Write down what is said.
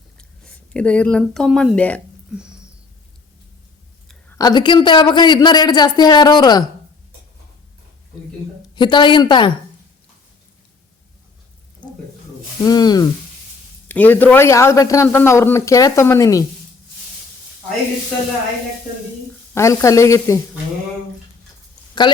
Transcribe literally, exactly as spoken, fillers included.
ಇದು ಇರ್ಲಂತ ತೊಗೊಂಬಂದೆ. ಅದಕ್ಕಿಂತ ಹೇಳ್ಬೇಕಂದ್ರೆ ಇದನ್ನ ರೇಟ್ ಜಾಸ್ತಿ ಹೇಳ್ಯಾರ ಅವ್ರು. ಇದಕ್ಕಿಂತ? ಹಿತ್ತಳಗಿಂತ. ಹ್ಞೂ, ಇದ್ರೊಳಗೆ ಯಾವ್ದು ಬೆಟ್ರ್ ಅಂತಂದು ಅವ್ರನ್ನ ಕೇಳೇ ತೊಗೊಂಬಂದಿನಿ. ಆಯಿಲ್ ಇತ್ತಲ್ಲ, ಆಯಿಲ್ ಯಾಕೆ ತಂದಿ? ಅಲ್ಲಿ ಕಲಿಗೈತಿ. ಹ್ಮ್. ಕಲಿ.